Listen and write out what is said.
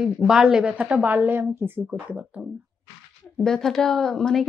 বাড়লে, ব্যথাটা বাড়লে আমি কিছুই করতে পারতাম না। ব্যথাটা মানে।